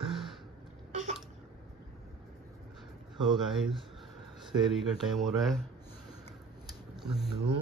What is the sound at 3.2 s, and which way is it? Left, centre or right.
Speech, centre.